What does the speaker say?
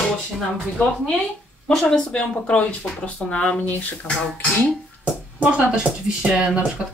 było się nam wygodniej. Możemy sobie ją pokroić po prostu na mniejsze kawałki. Można też oczywiście na przykład